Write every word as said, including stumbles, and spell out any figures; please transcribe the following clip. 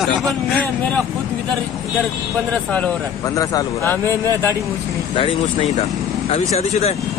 तकरीबन मैं मेरा खुद इधर इधर पंद्रह साल हो रहा है। पंद्रह साल हो रहा है। हाँ, मैं मेरा दाढ़ी मूछ नहीं। दाढ़ी मूछ नहीं था। अभी शादीशुदा है?